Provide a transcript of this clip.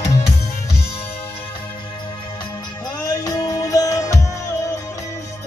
Ayúdame, oh Cristo.